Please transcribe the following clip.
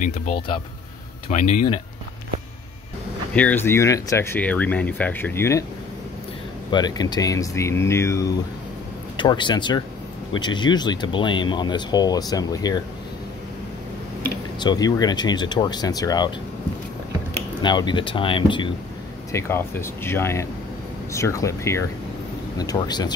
To bolt up to my new unit. Here is the unit. It's actually a remanufactured unit, but it contains the new torque sensor, which is usually to blame on this whole assembly here. So if you were going to change the torque sensor out, now would be the time to take off this giant circlip here, and the torque sensor.